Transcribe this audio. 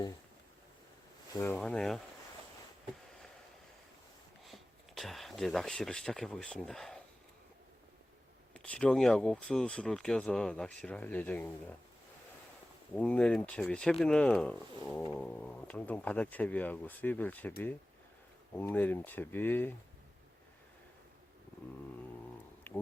조용하네요. 자, 이제 낚시를 시작해 보겠습니다. 지렁이하고 옥수수를 껴서 낚시를 할 예정입니다. 옥내림 채비, 채비는 정통 바닥 채비하고 swivel 채비, 옥내림 채비,